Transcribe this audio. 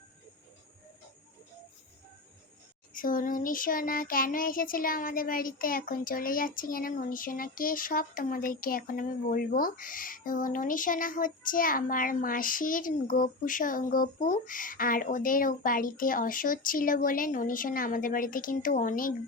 So ননীসোনা কেন এসেছিলো আমাদের বাড়িতে, এখন চলে যাচ্ছে কেন, ননীসোনাকে সব তোমাদেরকে এখন আমি বলবো। তো ননীসোনা হচ্ছে আমার মাসির গপু, আর ওদের বাড়িতে অসৎ ছিল বলে ননীসোনা আমাদের বাড়িতে কিন্তু অনেক।